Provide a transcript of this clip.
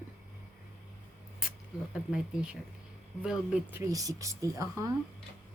Look at my t-shirt. Velvet 360. Uh-huh.